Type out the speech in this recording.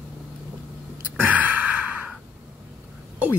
Oh.